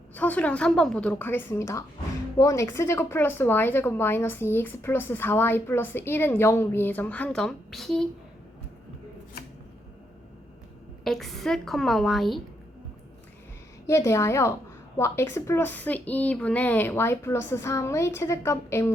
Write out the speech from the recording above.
서술형 3번 보도록 하겠습니다. 원 x제곱 플러스 y제곱 마이너스 2x 플러스 4y 플러스 1은 0 위의 점 한 점 p x, y에 대하여 x 플러스 2분의 y 플러스 3의 최대값.